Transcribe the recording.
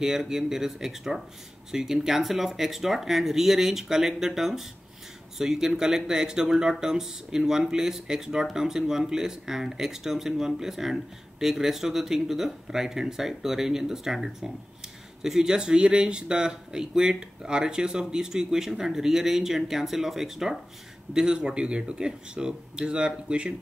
Here again there is x dot. So you can cancel off x dot and rearrange, collect the terms. So you can collect the x double dot terms in one place, x dot terms in one place, and x terms in one place, and take rest of the thing to the right hand side to arrange in the standard form. So if you just rearrange the equate RHS of these two equations and rearrange and cancel off x dot, this is what you get. Okay, so this is our equation.